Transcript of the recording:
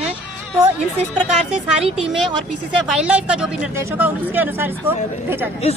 तो इस प्रकार से सारी टीमें और PCCF wild life का जो भी निर्देश होगा उसके अनुसार इसको भेजा जाए।